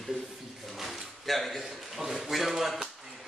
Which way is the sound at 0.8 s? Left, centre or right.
Centre.